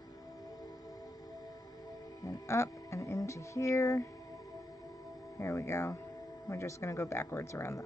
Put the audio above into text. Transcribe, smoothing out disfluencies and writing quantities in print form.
And up and into here. There we go. We're just going to go backwards around the